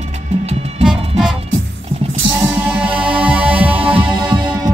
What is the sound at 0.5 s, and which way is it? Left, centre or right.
Music, right.